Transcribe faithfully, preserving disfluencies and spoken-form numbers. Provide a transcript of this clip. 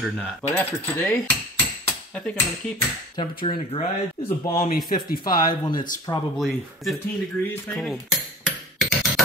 Or not. But after today, I think I'm gonna keep it. Temperature in the garage is a balmy fifty-five when it's probably fifteen degrees maybe. Cold.